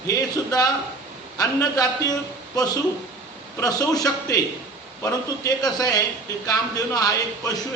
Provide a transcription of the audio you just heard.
हे सुद्धा अन्य जाती पशु प्रसवू शकते, परंतु ते कसं आहे की कामधेनू हा एक पशु.